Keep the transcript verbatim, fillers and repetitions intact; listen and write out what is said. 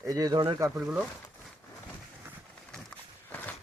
এই যে এই ধরনের কার্পেটগুলো।